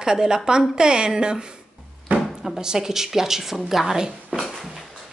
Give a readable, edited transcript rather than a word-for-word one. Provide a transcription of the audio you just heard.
Della Pantene. Vabbè, sai che ci piace frugare.